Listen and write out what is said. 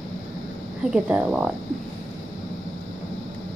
I get that a lot.